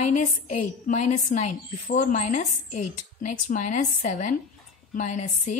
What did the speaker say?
-8, -9, before -8, next -7, -6.